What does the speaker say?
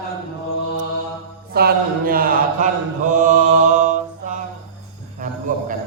สัญญาขันโธ ຮັບຮ່ວມກັນ.